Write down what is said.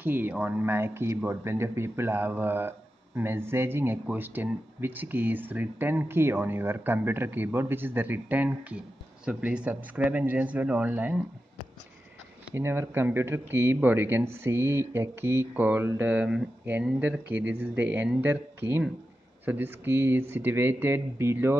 Key on my keyboard. Plenty of people have messaging a question, which key is return key on your computer keyboard, which is the return key. So please subscribe Engineers World Online. In our computer keyboard you can see a key called enter key. This is the enter key. So this key is situated below.